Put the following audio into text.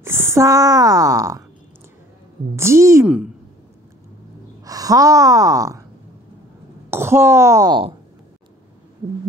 সা, জিম, হা, খ।